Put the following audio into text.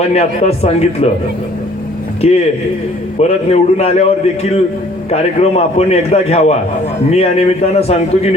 आत्ताच सांगितलं की परत निवडून आल्यावर देखील कार्यक्रम आपण एकदा घ्यावा. मी या निमित्तानं सांगतो की.